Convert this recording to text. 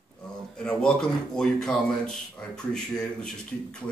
And I welcome all your comments. I appreciate it. Let's just keep it clean.